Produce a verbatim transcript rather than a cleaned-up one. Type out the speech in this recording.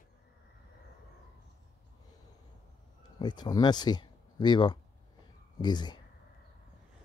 Itt van Messi, Viva, Gizi.